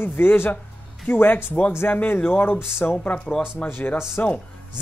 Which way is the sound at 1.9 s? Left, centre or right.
Left.